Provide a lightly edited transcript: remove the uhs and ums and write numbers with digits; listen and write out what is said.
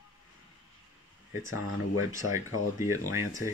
It's on a website called The Atlantic.